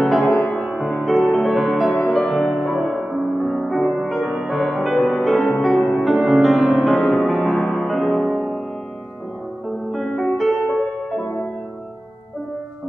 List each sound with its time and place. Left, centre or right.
0.0 s music: centre
2.6 s music: centre
3.3 s music: centre
10.0 s music: centre